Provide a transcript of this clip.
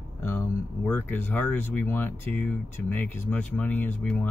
Work as hard as we want to, to make as much money as we want.